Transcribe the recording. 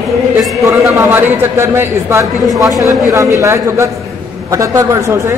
इस कोरोना महामारी के चक्कर में इस बार की जो सुभाष नगर की रामलीला है, जो गत 78 वर्षों से।